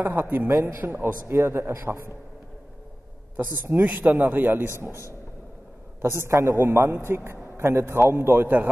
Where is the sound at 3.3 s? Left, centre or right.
Right.